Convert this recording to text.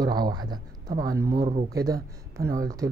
جرعة واحدة، طبعا مر وكده. فأنا قلت.